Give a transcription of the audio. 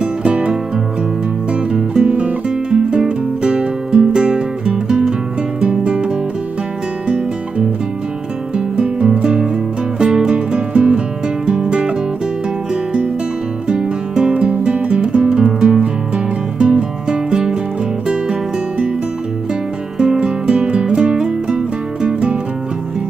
(no speech)